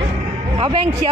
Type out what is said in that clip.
เอาแบงค์เขียว